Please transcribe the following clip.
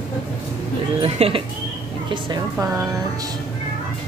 Thank you so much.